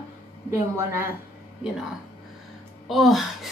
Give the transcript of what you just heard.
Them wanna, you know. Oh.